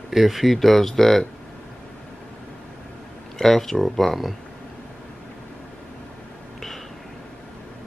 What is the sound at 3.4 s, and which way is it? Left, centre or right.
Speech, centre.